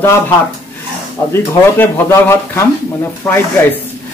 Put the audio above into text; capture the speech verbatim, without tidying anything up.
ভজা ভাত, আজি ঘৰতে ভজা ভাত খাম, মানে ফ্ৰাইড ৰাইচ।